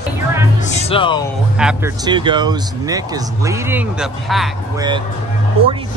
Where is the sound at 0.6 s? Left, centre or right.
Centre.